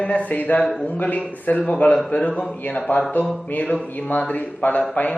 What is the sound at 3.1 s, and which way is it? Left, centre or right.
A man's voice, left.